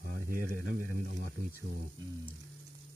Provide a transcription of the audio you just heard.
Hi lehlam lehlamin a awm a hlui chu.